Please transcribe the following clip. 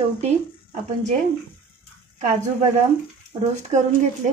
शेवटी आपण जे काजू बदाम रोस्ट करून घेतले.